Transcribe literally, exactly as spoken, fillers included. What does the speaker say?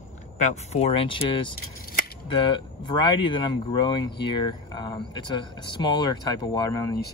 About four inches. The variety that I'm growing here, um, it's a, a smaller type of watermelon than you see.